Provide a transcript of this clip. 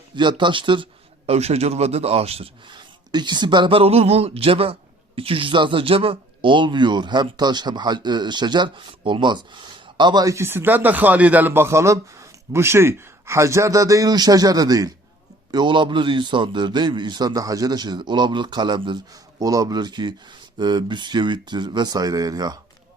Ya taştır, ev şecer ve de ağaçtır. İkisi beraber olur mu? Ceme. İki cüz arasında ceme olmuyor. Hem taş hem şecer olmaz. Ama ikisinden de hali edelim bakalım. Bu şey hacer de değil, şecer de değil. Olabilir insandır, değil mi? İnsan da hacer de şecer. Olabilir kalemdir. Olabilir ki bisküvittir vesaire yani ya.